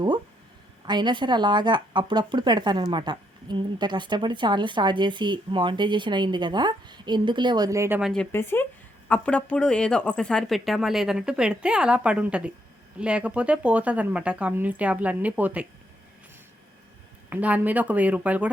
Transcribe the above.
అయినా సరే అలాగా అప్పుడప్పుడు పెడతాననమాట. ఇంత కష్టపడి ఛానల్ స్టార్ట్ చేసి మానిటైజేషన్ అయింది కదా, ఎందుకులే వదిలేయడం అని చెప్పేసి అప్పుడప్పుడు ఏదో ఒకసారి పెట్టామా లేదన్నట్టు పెడితే అలా పడుంటుంది. లేకపోతే పోతుంది అనమాట, కమ్యూనిటీ ట్యాబ్లు అన్నీ పోతాయి. దాని మీద ఒక 1000 రూపాయలు కూడా.